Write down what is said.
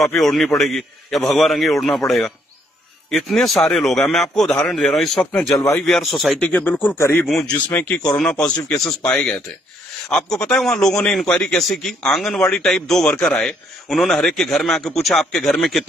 टोपी ओढ़नी पड़ेगी या भगवा रंग ही ओढ़ना पड़ेगा। इतने सारे लोग हैं। मैं आपको उदाहरण दे रहा हूं, इस वक्त मैं जलवायु विहार सोसाइटी के बिल्कुल करीब हूं जिसमें कि corona positive cases पाए गए थे। आपको पता है वहां लोगों ने इंक्वायरी कैसे की? आंगनवाड़ी टाइप 2 वर्कर आए, उन्होंने हर एक के घर में आके पूछा आपके घर में कितने